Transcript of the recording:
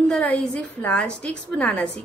The easy flower sticks बनाना सीख।